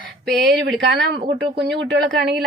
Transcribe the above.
പേര് വിളി. കാരണം കുഞ്ഞു കുട്ടികളൊക്കെ ആണെങ്കിൽ.